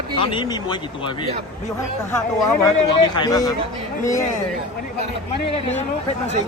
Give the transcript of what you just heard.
ตอนนี้มีมวยกี่ตัวพี่ มีอยู่ห้าตัวครับผม ห้าตัวมีใครบ้างครับ มีเพชรเมืองสิงห์